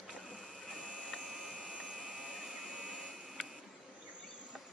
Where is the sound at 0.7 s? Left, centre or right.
Right.